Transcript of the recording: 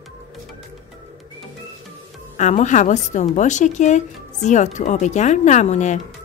اما حواستون باشه که زیاد تو آب گرم نمونه.